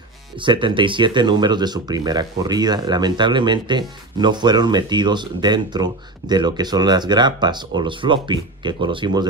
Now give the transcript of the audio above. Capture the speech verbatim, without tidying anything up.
setenta y siete números de su primera corrida. Lamentablemente no fueron metidos dentro de lo que son las grapas o los floppy que conocimos.